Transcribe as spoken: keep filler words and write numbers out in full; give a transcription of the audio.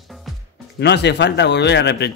No hace falta volver a repetir.